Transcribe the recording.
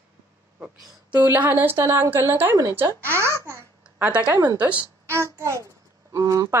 तू लहान असताना अंकलना काय म्हणायचं? आता काय म्हणतोस? अंकल.